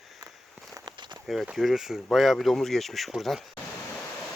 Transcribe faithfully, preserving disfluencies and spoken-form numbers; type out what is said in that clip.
Evet, görüyorsunuz bayağı bir domuz geçmiş buradan.